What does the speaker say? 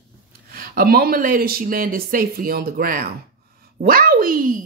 A moment later, she landed safely on the ground. Wowee!